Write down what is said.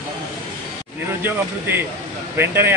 నిరుద్యోగ భృతి వెంటనే.